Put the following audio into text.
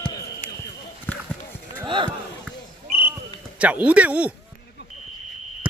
자, 5대5.